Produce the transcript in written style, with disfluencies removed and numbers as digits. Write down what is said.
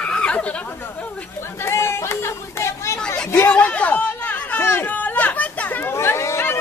¡10 vueltas! ¡Sí!